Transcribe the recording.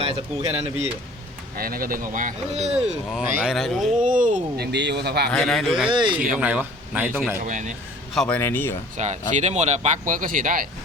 สกรูแค่นั้นนะพี่ ไอ้นั่นก็ดึงออกมา อ๋อไหนไหนดู โอ้ ยังดีอยู่สภาพ ไหนไหนดูไหน เฮ้ย ฉีดตรงไหนวะไหนตรงไหน ฉีดเข้าไปในนี้ เข้าไปในนี้เหรอ ใช่ฉีดได้หมดอะปลั๊กเปิร์กก็ฉีดได้